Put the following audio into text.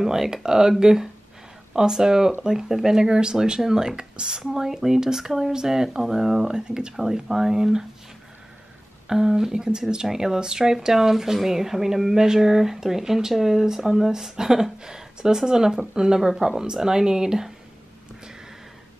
Like, ugh. Also, like the vinegar solution like slightly discolors it, although I think it's probably fine. You can see this giant yellow stripe down from me having to measure 3 inches on this. So this is a number of problems, and I need